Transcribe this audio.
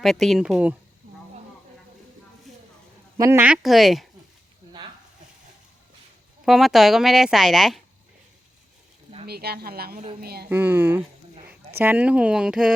ไปตีนภู มันหนักเลย พอมาต่อยก็ไม่ได้ใส่ได้ มีการหันหลังมาดูเมีย อืม ฉันห่วงเธอ